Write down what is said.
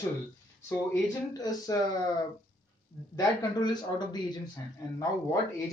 So agent is that control is out of the agent's hand, and now what agent